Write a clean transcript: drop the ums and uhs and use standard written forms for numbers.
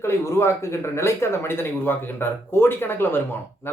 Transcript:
உருவாக்குகின்ற நிலைக்கு அந்த மனிதனை உருவாக்குகின்றார். கோடிக்கணக்கில் வருமானம்.